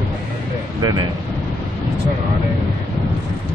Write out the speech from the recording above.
먹는데 네네. 2,000원 안에.